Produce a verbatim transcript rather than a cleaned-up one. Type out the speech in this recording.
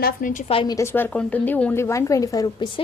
Half నుంచి five metres వరకు ఉంటుంది. Only one twenty five rupees.